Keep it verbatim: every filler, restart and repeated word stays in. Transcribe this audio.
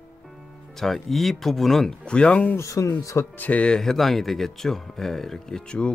자, 이 부분은 구양순 서체에 해당이 되겠죠. 예, 이렇게 쭉.